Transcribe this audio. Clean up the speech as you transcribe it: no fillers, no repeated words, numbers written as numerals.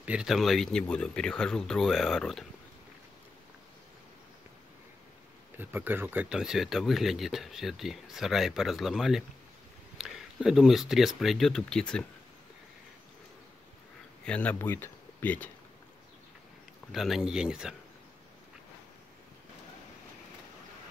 Теперь там ловить не буду. Перехожу в другой огород. Сейчас покажу, как там все это выглядит. Все эти сараи поразломали. Ну, я думаю, стресс пройдет у птицы. И она будет петь. Куда она не денется.